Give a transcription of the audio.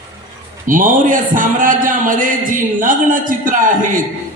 मौर्य साम्राज्यामध्ये जी नग्न चित्र आहेत.